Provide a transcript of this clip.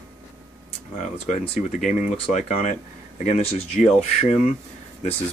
Let's go ahead and see what the gaming looks like on it. Again, this is GLShim. This is